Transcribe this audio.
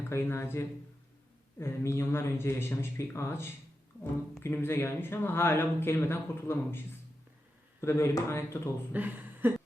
Kayın ağacı milyonlar önce yaşamış bir ağaç. O günümüze gelmiş ama hala bu kelimeden kurtulamamışız. Bu da böyle bir anekdot olsun.